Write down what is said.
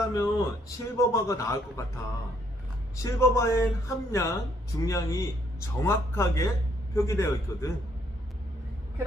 하면 실버바가 나을 것 같아. 실버바엔 함량, 중량이 정확하게 표기되어 있거든.